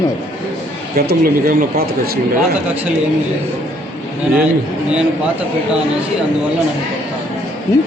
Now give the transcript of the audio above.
గతంలో మీకు ఏమైనా పాత కక్షలు ఉన్నాయా? పాత కక్షలు ఏమీ లేవు. నేను పాత పెట్ట అనేసి అందువల్ల నన్ను కొడతాను.